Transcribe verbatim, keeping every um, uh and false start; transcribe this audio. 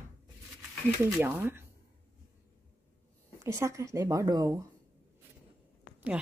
Với cái giỏ, cái sắt để bỏ đồ. Rồi.